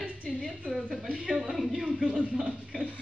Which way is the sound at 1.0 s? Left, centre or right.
Right.